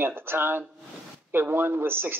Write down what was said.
At the time. It won with